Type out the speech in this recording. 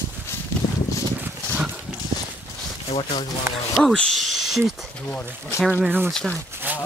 Hey, watch out, water, water, water. Oh shit! Water. Cameraman almost died.